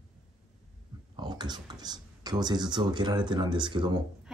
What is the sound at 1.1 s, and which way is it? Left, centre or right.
Speech, centre.